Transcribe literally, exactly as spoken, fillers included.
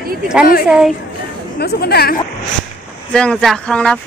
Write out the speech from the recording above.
जानोसै। जों जाखांना।